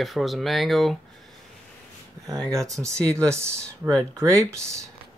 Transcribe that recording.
A frozen mango. I got some seedless red grapes.